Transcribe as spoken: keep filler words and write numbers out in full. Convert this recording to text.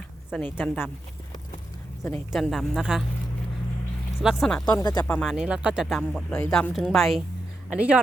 เสน่ห์จันดำ เสน่ห์จันดำนะคะ ลักษณะต้นก็จะประมาณนี้แล้วก็จะดำหมดเลยดำถึงใบ อันนี้ยอด